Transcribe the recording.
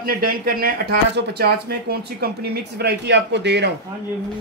आपने डन करना है। 1850 में कौन सी company mix variety आपको दे रहा हूँ? हाँ जी।